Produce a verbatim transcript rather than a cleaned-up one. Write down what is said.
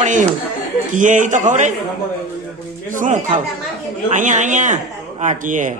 કીએ એ તો ખબર શું ખાવ? અહીંયા અહીંયા આ કીએ.